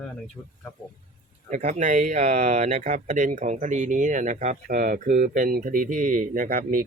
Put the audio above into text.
หนึ่งชุดครับผม นะครับใน นะครับประเด็นของคดีนี้เนี่ยนะครับคือเป็นคดีที่นะครับมี